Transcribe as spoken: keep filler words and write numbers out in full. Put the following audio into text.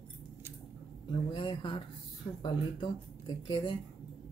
Le voy a dejar su palito que quede.